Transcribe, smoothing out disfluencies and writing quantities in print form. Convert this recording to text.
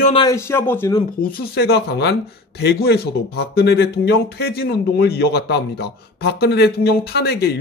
김연아의 시아버지는 보수세가 강한 대구에서도 박근혜 대통령 퇴진 운동을 이어갔다 합니다. 박근혜 대통령 탄핵에